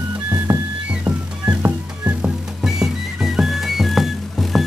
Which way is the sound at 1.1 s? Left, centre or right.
Centre.